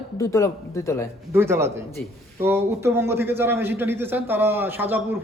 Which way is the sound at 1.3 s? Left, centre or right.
Centre.